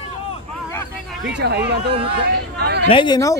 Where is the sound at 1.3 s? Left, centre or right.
Right.